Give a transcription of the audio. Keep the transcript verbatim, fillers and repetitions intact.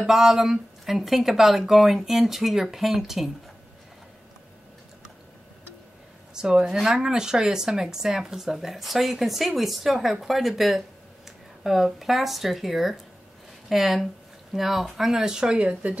Bottom and think about it going into your painting. So, and I'm gonna show you some examples of that. So you can see we still have quite a bit of plaster here. And now I'm gonna show you the